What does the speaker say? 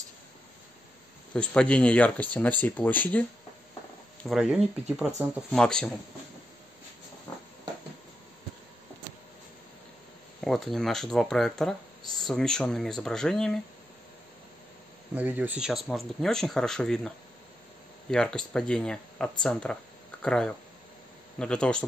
То есть падение яркости на всей площади в районе 5% максимум. Вот они, наши два проектора с совмещенными изображениями. На видео сейчас, может быть, не очень хорошо видно яркость падения от центра к краю. Но для того, чтобы